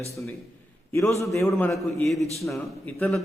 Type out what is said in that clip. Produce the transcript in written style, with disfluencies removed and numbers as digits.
చేస్తుంది. ఈరోజు దేవుడు మనకు ఏది ఇచ్చినా ఇతరుల.